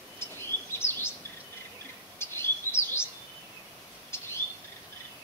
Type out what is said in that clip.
(no speech)